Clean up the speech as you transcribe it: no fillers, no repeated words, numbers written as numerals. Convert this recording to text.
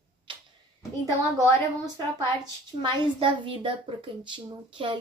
Então agora vamos para a parte que mais dá vida pro cantinho, que é a